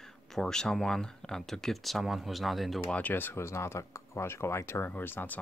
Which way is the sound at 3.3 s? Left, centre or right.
Left.